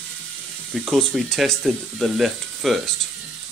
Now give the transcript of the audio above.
Because we tested the left first.